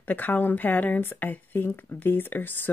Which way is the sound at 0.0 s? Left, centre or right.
Left.